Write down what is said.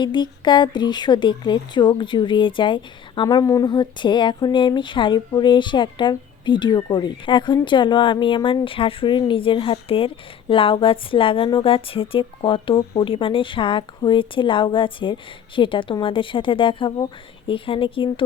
এদিককার দৃশ্য দেখলে চোখ জুড়িয়ে যায়। আমার মনে হচ্ছে এখনই আমি শাড়ি পরে এসে একটা ভিডিও করি। এখন চলো আমি আমার শাশুড়ির নিজের হাতের লাউ গাছ লাগানো গাছে যে কত পরিমাণে শাক হয়েছে লাউ গাছের, সেটা তোমাদের সাথে দেখাবো। এখানে কিন্তু।